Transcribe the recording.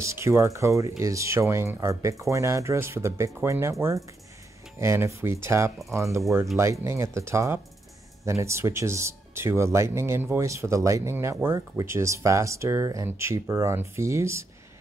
This QR code is showing our Bitcoin address for the Bitcoin network. And if we tap on the word Lightning at the top, then it switches to a Lightning invoice for the Lightning Network, which is faster and cheaper on fees.